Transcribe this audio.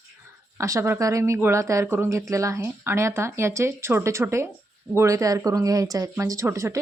अशा प्रकारे मी गोळा तयार करून घेतलेला आहे आणि आता याचे छोटे छोटे गोळे तयार करून घ्यायचे आहेत, म्हणजे छोटे छोटे.